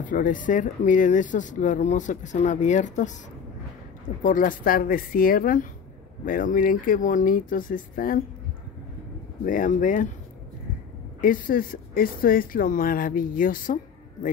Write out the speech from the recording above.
Florecer. Miren, esto es lo hermoso que son abiertos. Por las tardes cierran, pero miren qué bonitos están. Vean, vean. Esto es lo maravilloso.